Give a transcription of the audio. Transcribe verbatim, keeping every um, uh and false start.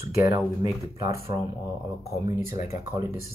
Together we make the platform or our community, like I call it. This is.